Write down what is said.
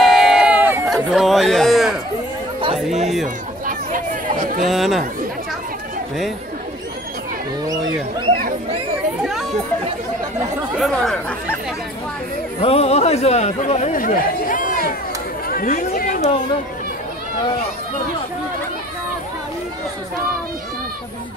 Joia! Aí, ó. Bacana. Né? Joia. Ó, já, tudo bem, já? Não, né?